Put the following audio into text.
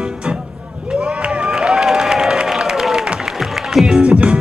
Chance to just.